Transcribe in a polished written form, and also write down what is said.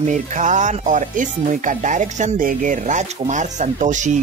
आमिर खान और इस मूवी का डायरेक्शन देंगे राजकुमार संतोषी।